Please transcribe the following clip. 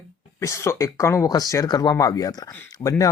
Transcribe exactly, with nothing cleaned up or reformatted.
બસો એકાણું વખત શેર કરવામાં આવ્યા હતા. બંને.